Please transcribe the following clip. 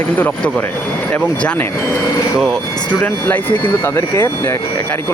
কিন্তু রপ্ত করে এবং জানে। তো স্টুডেন্ট লাইফে কিন্তু তাদেরকে কারিকুলাম।